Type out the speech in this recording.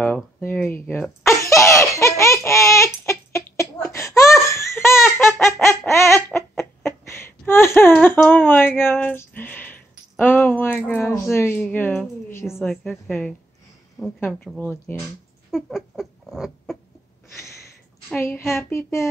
There you go. Oh my gosh. Oh my gosh. There you go. She's like, okay, I'm comfortable again. Are you happy, Belle?